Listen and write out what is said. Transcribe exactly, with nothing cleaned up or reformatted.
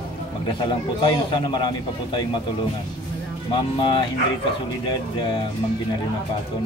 Magdasal lang po tayo na sana marami pa po tayong matulungan. Ma'am uh, Henrita Solidad, uh, Ma'am Binalina Paton.